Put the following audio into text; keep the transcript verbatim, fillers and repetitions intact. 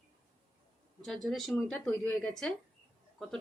ঝরঝরে সিমুইটা তৈরি হয়ে গেছে। কত।